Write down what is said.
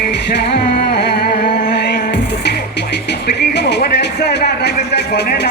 ฉัน ตะกี้เขาบอกว่าแดนเซอร์น่ารักนะจ๊ะขอแนะนำ